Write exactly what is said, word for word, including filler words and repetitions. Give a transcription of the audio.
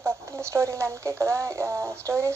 First story దానికి కదా story.